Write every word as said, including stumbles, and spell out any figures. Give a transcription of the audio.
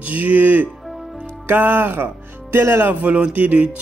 Dieu. Car telle est la volonté de